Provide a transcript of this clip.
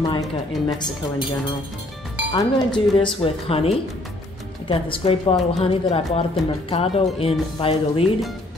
Jamaica, in Mexico in general. I'm going to do this with honey. I got this great bottle of honey that I bought at the Mercado in Valladolid.